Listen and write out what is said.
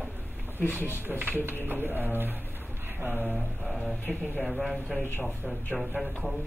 This is the city taking the advantage of the geotechnical.